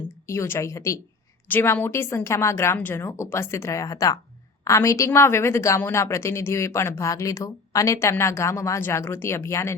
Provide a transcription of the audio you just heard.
યોજાઈ હતી, જેમાં મોટી સંખ્યામાં ગ્રામજનો ઉપસ્થિત રહ્યા હતા. આ મીટિંગમાં વિવિધ ગામોના પ્રતિનિધિઓએ પણ ભાગ લીધો અને તેમના ગામમાં જાગૃતિ અભિયાન.